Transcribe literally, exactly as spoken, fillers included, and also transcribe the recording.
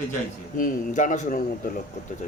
চাইছে। হুম, জানাশোনার মধ্যে লোক করতে চাই।